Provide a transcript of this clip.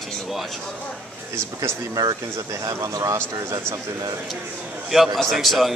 Team to watch. Is it because of the Americans that they have on the roster? Is that something that? Yep, I think so.